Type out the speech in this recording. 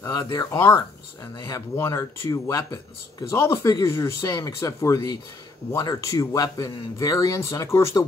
their arms, and they have one or two weapons, because all the figures are the same except for the one or two weapon variants, and of course the